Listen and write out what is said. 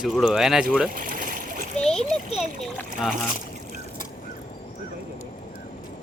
ചൂടോ? അതിനാ ചൂട്? വെയിലൊക്കെ അല്ലേ? ആഹാ.